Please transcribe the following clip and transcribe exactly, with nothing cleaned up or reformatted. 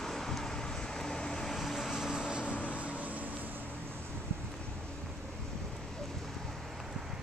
(no speech)